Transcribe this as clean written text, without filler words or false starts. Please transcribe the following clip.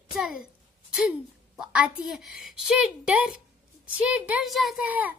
चल छुन वो आती है। शेर डर जाता है।